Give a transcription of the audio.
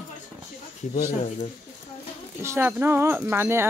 Kîbar evno. Îşte evno manê